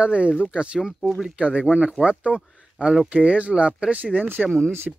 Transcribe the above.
De Educación Pública de Guanajuato, a lo que es la presidencia municipal.